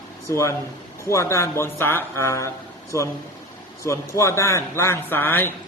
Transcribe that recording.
ส่วนขั้วด้านบนซ้าย ส่วนขั้วด้านล่างซ้าย